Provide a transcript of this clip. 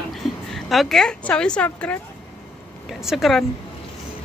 Oke, sawi subscribe. Syukran.